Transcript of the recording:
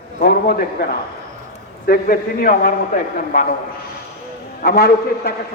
ধর্ম দেখবে না, দেখবে তিনিও আমার মতো একজন মানুষ, আমার উচিত তাকে।